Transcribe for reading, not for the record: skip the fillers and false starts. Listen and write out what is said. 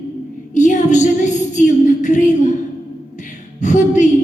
Я вже на стіл накрила. Ходи.